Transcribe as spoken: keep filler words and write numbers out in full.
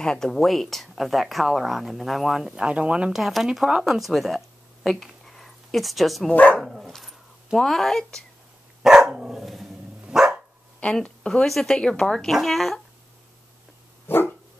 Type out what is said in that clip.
Had the weight of that collar on him, and I want I don't want him to have any problems with it. Like, it's just more. What? And who is it that you're barking at?